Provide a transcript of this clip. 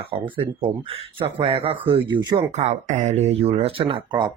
ของเส้นผม square ก็คืออยู่ช่วง crown area อยู่ลักษณะกรอบ